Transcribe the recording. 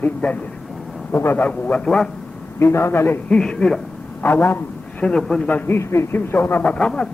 Elindedir. O kadar kuvvet var. Binaenaleyh hiçbir avam sınıfından hiçbir kimse ona bakamaz.